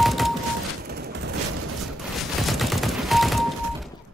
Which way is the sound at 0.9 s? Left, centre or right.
Right.